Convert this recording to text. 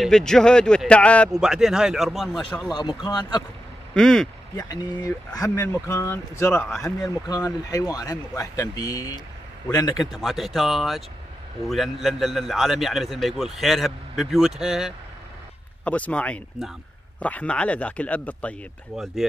بالجهد والتعب. وبعدين هاي العربان ما شاء الله مكان اكو. يعني هم المكان زراعة، هم المكان للحيوان، هم واهتم به، ولانك انت ما تحتاج، ولأن العالم يعني مثل ما يقول خيرها ببيوتها. أبو إسماعيل. نعم. رحمه على ذاك الاب الطيب. والديك.